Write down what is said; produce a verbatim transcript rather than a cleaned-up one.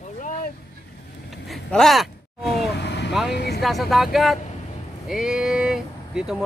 Alright. Tara! Oh, mangingisda sa dagat. Eh, dito mo.